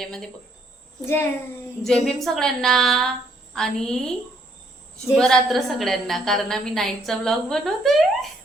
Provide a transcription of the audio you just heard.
मध्ये बघ. जय. जय भीम सगळ्यांना आणि शुभरात्र सगळ्यांना, कारण आम्ही नाईटचा ब्लॉग बनवतोय.